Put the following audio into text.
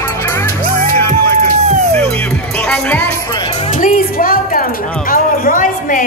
And next, please welcome our bridesmaid.